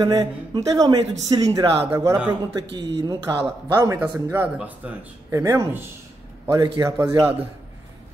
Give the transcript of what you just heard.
Né? Não teve aumento de cilindrada. Agora a pergunta que não cala. Vai aumentar a cilindrada? Bastante. É mesmo? Ixi. Olha aqui, rapaziada.